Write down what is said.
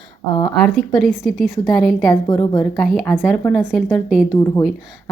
आर्थिक परिस्थिती सुधारेल, त्याचबरोबर काही आजारपण असेल तर ते दूर होईल.